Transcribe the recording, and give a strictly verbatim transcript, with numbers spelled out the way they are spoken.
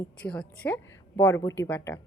নিচ্ছি হচ্ছে বরবটি বাটা।